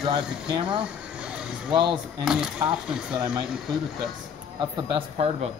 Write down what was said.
Drive the camera, as well as any attachments that I might include with this. That's the best part about